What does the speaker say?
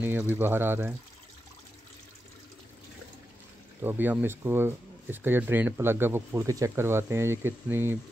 अभी बाहर आ रहा है। तो अभी हम इसका जो ड्रेन प्लग है वो खोल के चेक करवाते हैं ये कितनी।